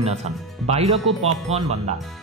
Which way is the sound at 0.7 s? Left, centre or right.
Centre.